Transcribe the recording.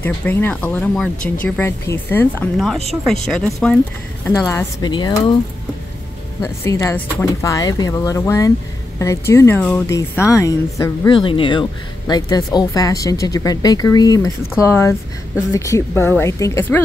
They're bringing out a little more gingerbread pieces. I'm not sure if I shared this one in the last video. Let's see, that is 25. We have a little one. But I do know these signs are really new. Like this old-fashioned gingerbread bakery, Mrs. Claus. This is a cute bow. I think it's really